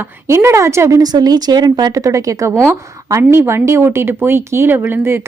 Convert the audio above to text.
என்னடா ஆச்சு அப்படின்னு சொல்லி சேரன் பதட்டத்தோட கேட்கவும், அண்ணி வண்டி ஓட்டிட்டு போய் கீழே விழுந்து